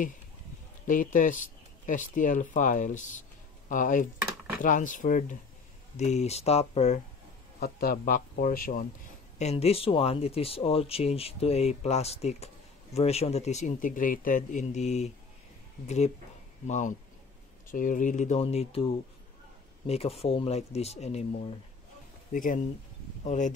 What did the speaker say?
Latest STL files, I've transferred the stopper at the back portion, and this one, it is all changed to a plastic version that is integrated in the grip mount. So you really don't need to make a foam like this anymore. We can already